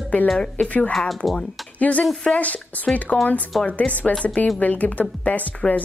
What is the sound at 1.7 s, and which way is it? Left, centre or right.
Speech, left.